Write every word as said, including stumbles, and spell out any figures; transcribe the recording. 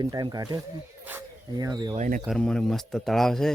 Time કાઢ્યો છે. અહીંયા વેવાઈને ઘરમાં મસ્ત તળાવ છે.